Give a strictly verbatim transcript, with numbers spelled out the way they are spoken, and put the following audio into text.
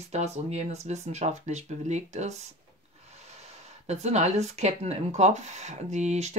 Das und jenes wissenschaftlich belegt ist. Das sind alles Ketten im Kopf, die